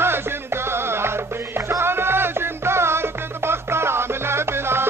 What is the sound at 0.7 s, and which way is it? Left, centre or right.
Music, right.